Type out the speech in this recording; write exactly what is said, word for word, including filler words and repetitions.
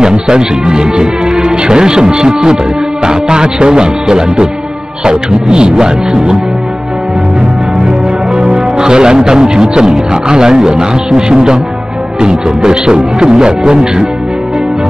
洋三十余年间，全盛期资本达八千万荷兰盾，号称亿万富翁。荷兰当局赠予他阿兰惹拿苏勋章，并准备授予重要官职。